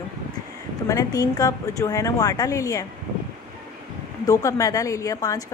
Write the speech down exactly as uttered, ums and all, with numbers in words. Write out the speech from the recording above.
हूँ। तो मैंने तीन कप जो है ना वो आटा ले लिया है, दो कप मैदा ले लिया, पाँच।